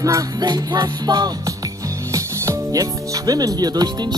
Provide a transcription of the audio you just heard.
Mach Wintersport. Jetzt schwimmen wir durch den